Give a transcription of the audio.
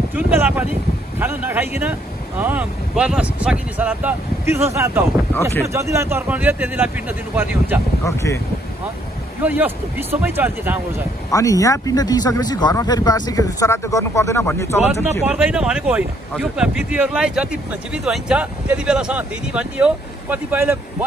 जुन बेला पनि खाना नखाइकन गर्न सकिने श्राद्ध तीर्थ श्राद्ध हो। यसमा जतिलाई तर्पण दियो त्यतिलाई पिण्ड दिनुपर्ने हुन्छ। यो यस्तो विश्वमै चर्चित ठाउँ हो सर। अनि यहाँ पिण्ड दिइसकेपछि घरमा फेरि वार्षिक श्राद्ध गर्नु पर्दैन भन्ने चलन गर्न पर्दैन भनेको होइन। यो पितृहरूलाई जति जीवित भइन्छ त्यति बेलासम्म दिने भन्ने हो। कतिपयले।